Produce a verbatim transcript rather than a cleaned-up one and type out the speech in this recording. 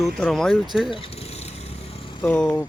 ઉતારવામાં આવ્યું છે. તો.